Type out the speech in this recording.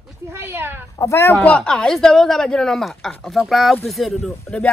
Ɔfa yɛn kɔ ah, sister wo sa bɛgyina nɔmba ah, ɔfa koraa wopɛ sɛ dodo. Da bi.